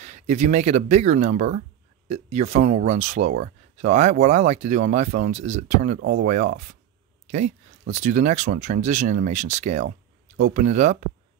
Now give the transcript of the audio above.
If you make it a bigger number, your phone will run slower. So what I like to do on my phones is turn it all the way off. Okay, let's do the next one, transition animation scale. Open it up.